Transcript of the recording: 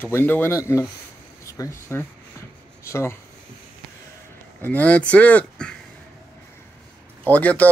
The window in it and the space there. So, and that's it. I'll get that.